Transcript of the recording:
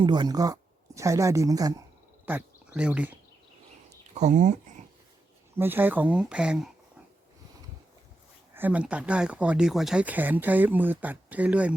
ด่วนก็ใช้ได้ดีเหมือนกัน ตัดเร็วดี ของ ไม่ใช่ของแพง ให้มันตัดได้ก็พอดีกว่าใช้แขนใช้มือตัดใช้เลื่อย